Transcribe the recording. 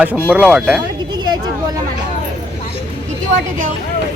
हा 100ला वाटा आहे. किती घ्यायचे बोला मला, किती वाटे देऊ?